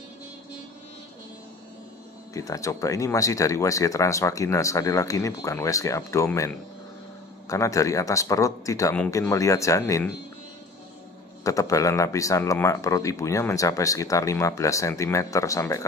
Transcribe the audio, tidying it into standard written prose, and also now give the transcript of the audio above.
Kita coba, ini masih dari USG transvaginal. Sekali lagi ini bukan USG abdomen. Karena dari atas perut tidak mungkin melihat janin. Ketebalan lapisan lemak perut ibunya mencapai sekitar 15 cm sampai ke